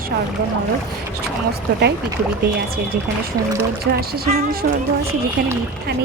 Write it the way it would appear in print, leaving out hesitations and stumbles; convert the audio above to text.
স্বর্গ নরক সমস্তটাই পৃথিবীতেই আছে। যেখানে সৌন্দর্য আসে সেখানে স্বর্গ আছে, যেখানে মিথ্যা নেই।